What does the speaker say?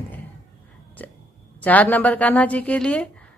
4 number Kanha ji के लिए।